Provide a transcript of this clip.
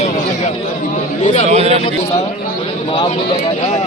మా.